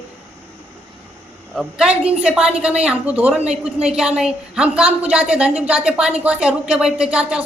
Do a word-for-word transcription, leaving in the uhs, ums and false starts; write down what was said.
अब कई दिन से पानी का नहीं, हमको धोरण नहीं, कुछ नहीं, क्या नहीं। हम काम को जाते, धंधे को जाते, पानी को ऐसे रुक के बैठते चार चार।